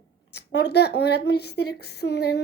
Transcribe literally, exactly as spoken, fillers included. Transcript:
Orada oynatma listeleri kısımlarını.